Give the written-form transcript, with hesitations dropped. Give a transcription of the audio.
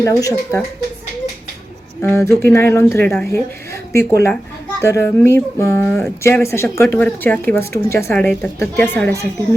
लावू शकता, जो की नायलॉन थ्रेड आहे पिकोला. तर मी ज्यावेळेस अशा कटवर्कच्या किंवा स्टोनच्या साड्या येतात, तर त्या साड्यासाठी मी.